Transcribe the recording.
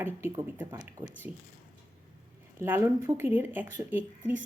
আরেকটি কবিতা পাঠ করছি। লালন ফকিরের 131।